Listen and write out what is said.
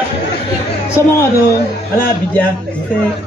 Somɔgɔw don? Ala bi diya. Nse.